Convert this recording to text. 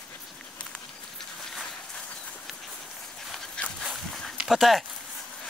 Prøv da.